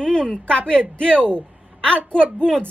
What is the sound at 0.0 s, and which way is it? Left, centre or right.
A woman's voice, left.